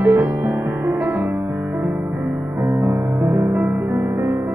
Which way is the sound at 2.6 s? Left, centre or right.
Right.